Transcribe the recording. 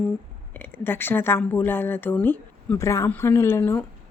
దక్షిణ తాంబూలాలతోని బ్రాహ్మణులను.